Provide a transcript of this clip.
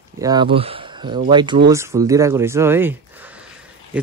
यहाँ अब वाइट रोज फुल दिइरहेको रहेछ है। यो।